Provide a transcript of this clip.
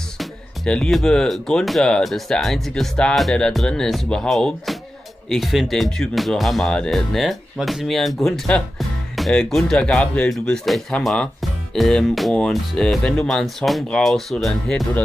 Der liebe Gunther, das ist der einzige Star, der da drin ist überhaupt. Ich finde den Typen so Hammer, der, ne? Maximilian Gunther. Gunter Gabriel, du bist echt Hammer. Und wenn du mal einen Song brauchst oder einen Hit oder